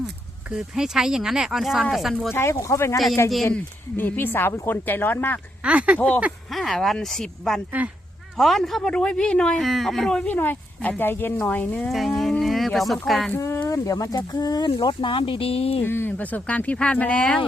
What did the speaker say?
คือให้ใช้อย่างนั้นแหละออนซอนกับซันโว ใช้ของเขาไปงั้นอะใจเย็น ใจเย็น นี่พี่สาวเป็นคนใจร้อนมาก อ่ะ โทร5 วัน10 วัน อ่ะ พรเข้ามาดูให้พี่หน่อย อ่า เข้ามาดูให้พี่หน่อยอ่ะใจเย็นหน่อยนึง ใจเย็นเออ ดี๋ยวมันค่อย ประสบการณ์ ขึ้น เดี๋ยวมันจะขึ้นรดน้ำดี ประสบการณ์พี่พลาดมาแล้ว